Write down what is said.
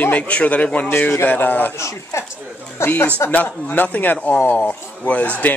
Make sure that everyone knew that these nothing at all was damaged.